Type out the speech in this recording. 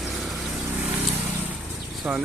So.